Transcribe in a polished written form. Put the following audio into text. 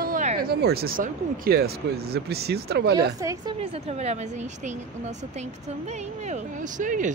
Mas, amor, você sabe como que é as coisas. Eu preciso trabalhar. Eu sei que você precisa trabalhar, mas a gente tem o nosso tempo também, meu. Eu sei, a